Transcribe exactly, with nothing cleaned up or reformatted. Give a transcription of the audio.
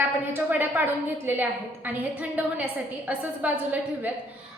आपण ह्याच्या वड्या पाडून घेतलेल्या आहेत आणि हे थंड होण्यासाठी असंच बाजूला ठेवूयात.